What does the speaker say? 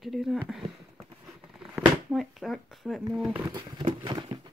To do that. Might collect more.